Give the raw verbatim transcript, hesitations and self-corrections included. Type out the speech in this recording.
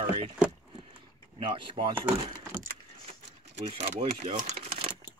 Powerade. Not sponsored. Wish I was though.